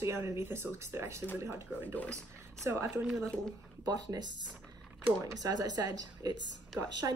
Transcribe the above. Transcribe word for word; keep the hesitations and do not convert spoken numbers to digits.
Own any thistles because they're actually really hard to grow indoors. So I've drawn you a little botanist's drawing. So as I said, it's got shiny